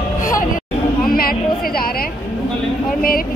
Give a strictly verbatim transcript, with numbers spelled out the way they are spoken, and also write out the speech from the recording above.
हम मेट्रो से जा रहे हैं और मेरे।